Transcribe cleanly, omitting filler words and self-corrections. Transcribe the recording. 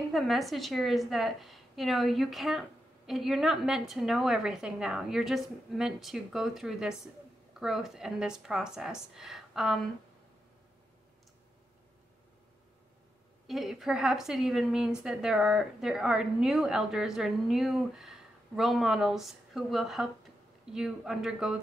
The message here is that, you know, you're not meant to know everything now. You're just meant to go through this growth and this process. Perhaps it even means that there are new elders or new role models who will help you undergo.